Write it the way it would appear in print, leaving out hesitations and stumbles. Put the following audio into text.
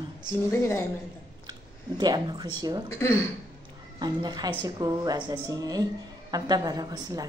चिनी पनि खाएँ मैले त। त्यो आफ्नो खुसी हो। हामीले खाइसक्यो आज चाहिँ है। अब तपाईँहरूलाई कस्तो लाग्यो?